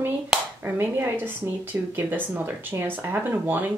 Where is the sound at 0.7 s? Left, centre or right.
Right.